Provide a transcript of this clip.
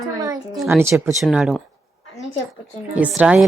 అని చెప్పుచున్నాడు. అని చెప్పుచున్నాడు. ఇశ్రాయేలు.